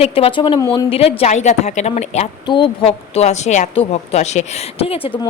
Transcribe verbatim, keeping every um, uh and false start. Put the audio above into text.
দেখতে পাচ্ছ মানে মন্দিরের জায়গা থাকে না, মানে এত ভক্ত আসে, এত ভক্ত আসে, ঠিক আছে। তো।